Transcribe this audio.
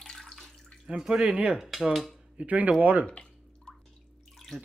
And put it in here so you drink the water.